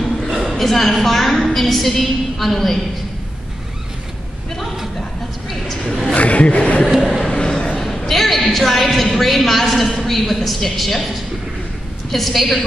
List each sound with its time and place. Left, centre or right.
0.0 s a sound: centre
0.5 s a man's voice: centre
6.1 s speech: left
7.2 s a sound: left
8.1 s a man's voice: centre
12.1 s a man's voice: centre